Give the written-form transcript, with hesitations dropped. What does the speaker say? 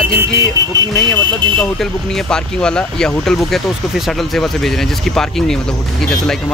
जिनकी बुकिंग नहीं है, मतलब जिनका होटल बुक नहीं है पार्किंग वाला, या होटल बुक है तो उसको फिर शटल सेवा से भेज रहे हैं, जिसकी पार्किंग नहीं है मतलब होटल की, जैसे लाइक।